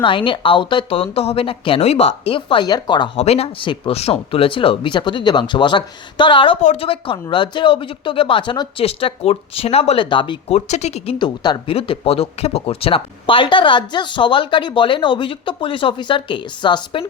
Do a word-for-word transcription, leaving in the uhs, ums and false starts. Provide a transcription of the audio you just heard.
আইনের আওতায় তদন্ত হবে না, কেনই বা এফআইআর করা হবে না, সেই প্রশ্ন তুলেছিল বিচারপতি দেবাংশু বসাক। তার আরও পর্যবেক্ষণ, রাজ্যের অভিযুক্তকে বাঁচানোর চেষ্টা করছে না বলে দাবি করছে ঠিকই, কিন্তু তার বিরুদ্ধে পদক্ষেপও করছে না। পাল্টা রাজ্যের সওয়ালকারী বলেন, অভিযুক্ত পুলিশ অফিসারকে সাসপেন্ড।